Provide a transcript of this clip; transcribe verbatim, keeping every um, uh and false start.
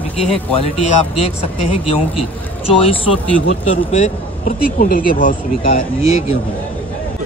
बिके है। क्वालिटी आप देख सकते हैं गेहूं की, चौबीस सौ तिहत्तर रुपये प्रति क्विंटल के भाव से बिका ये गेहूं।